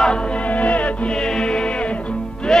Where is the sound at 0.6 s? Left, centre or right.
Left.